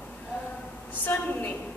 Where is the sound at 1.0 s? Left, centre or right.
Left.